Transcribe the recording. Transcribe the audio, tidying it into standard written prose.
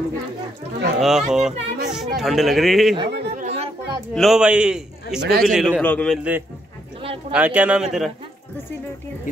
ओहो ठंड लग रही। लो भाई इसको भी ले लो ब्लॉग में ले। हाँ क्या नाम है तेरा?